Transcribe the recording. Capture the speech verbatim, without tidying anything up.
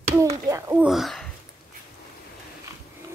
मिल गया।